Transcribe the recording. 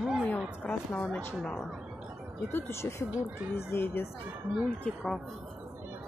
По-моему, я вот с красного начинала. И тут еще фигурки везде детских мультиков.